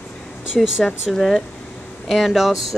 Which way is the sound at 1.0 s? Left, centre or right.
Centre.